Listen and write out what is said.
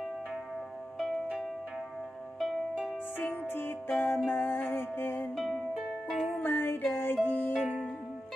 สิ่งที่ตาไม่เห็น หูไม่ได้ยิน